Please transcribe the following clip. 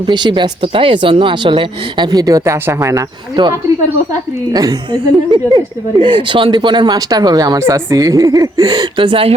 বেশি ব্যস্ততা, এজন্য আসলে ভিডিওতে আসা হয় না। তো চাকরি করবো, চাকরি, এই জন্য ভিডিওতে আসতে পারি। সন্দীপনের মাস্টার হবে আমার চাচি। তো যাই।